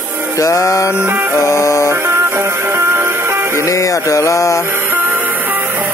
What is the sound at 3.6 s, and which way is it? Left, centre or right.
Music, left.